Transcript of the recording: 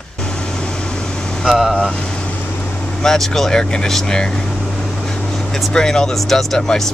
Magical air conditioner. It's spraying all this dust at my